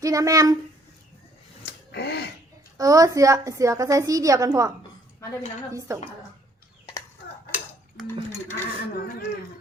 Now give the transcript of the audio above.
กินอะแมม เออ เสือก็ใส่สีเดียวกันพอ มาเด้อพี่น้องเด้อ สีส้ม อ่ะหนูมันยังไง